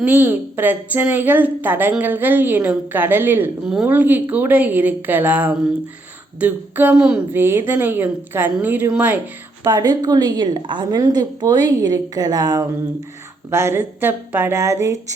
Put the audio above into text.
நீ பிரச்சனைகள் தடங்கல்கள் எனும் கடலில் மூழ்கி கூட இருக்கலாம். துக்கமும் வேதனையும் கண்ணீருமாய் படுகுழியில் அமிழ்ந்து போய் இருக்கலாம். வருத்தப்படாதே.